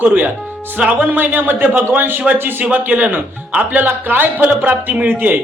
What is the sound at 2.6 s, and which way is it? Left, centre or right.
Speech, right.